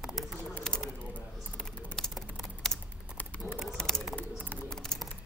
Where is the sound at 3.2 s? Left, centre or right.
Left.